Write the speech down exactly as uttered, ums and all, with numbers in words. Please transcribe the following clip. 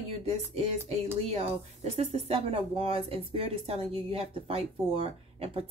You, this is a Leo. This is the Seven of Wands, and Spirit is telling you you have to fight for and protect.